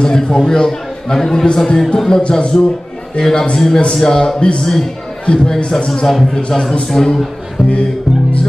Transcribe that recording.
Présenter For Real, n'a pour présenter tout notre jazz et n'a dit merci à Busy qui prend l'initiative ça pour faire jazz Boston yo. Et.